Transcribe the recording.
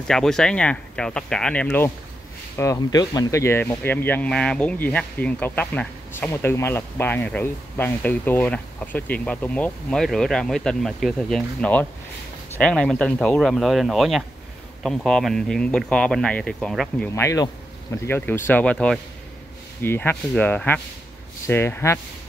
Chào buổi sáng nha, chào tất cả anh em luôn. Hôm trước mình có về một em Yanmar 4JH chuyên cao tốc nè, 64 mã lực, 3.500, 3.400 tua nè, hộp số chuyền 3 tua 1, mới rửa ra mới tinh mà chưa thời gian nổ. Sáng nay mình tranh thủ ra mình lôi ra nổ nha. Trong kho mình hiện bên kho bên này thì còn rất nhiều máy luôn. Mình sẽ giới thiệu sơ qua thôi. JH, GH, CH.